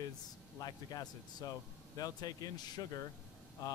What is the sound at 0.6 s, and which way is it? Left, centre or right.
Speech, left.